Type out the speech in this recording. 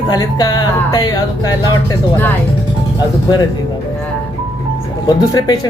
झालेत का अजून? काय अजून काय वाटतंय तुम्हाला? नाही. अजून बरंच आहे. हा. बरं, दुसरे पेशंट.